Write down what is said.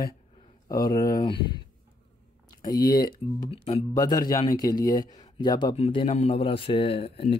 और ये बदर जाने के लिए जब आप मदीना मुनव्वरा से।